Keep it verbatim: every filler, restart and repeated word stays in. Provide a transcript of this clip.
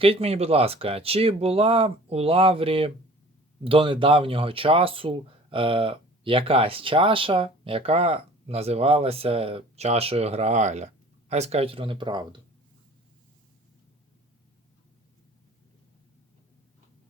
Скажіть мені, будь ласка, чи була у Лаврі до недавнього часу е, якась чаша, яка називалася чашею Грааля? Хай скажуть вони правду.